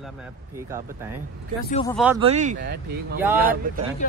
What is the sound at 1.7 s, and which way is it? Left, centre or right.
Speech, centre.